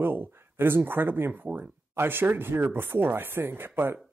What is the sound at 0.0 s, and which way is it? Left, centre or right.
Speech, right.